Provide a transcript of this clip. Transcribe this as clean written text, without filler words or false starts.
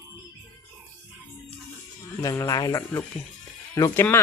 Nang lai lot luk pi. Luk che ma.